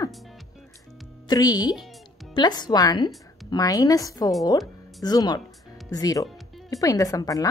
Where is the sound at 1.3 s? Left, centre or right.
Centre.